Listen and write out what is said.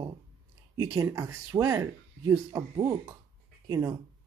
You can as well use a book.